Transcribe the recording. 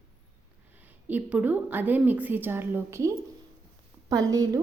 ఇప్పుడు అదే మిక్సీ జార్లోకి పల్లీలు.